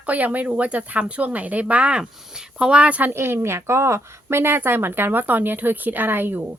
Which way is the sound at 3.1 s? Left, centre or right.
Right.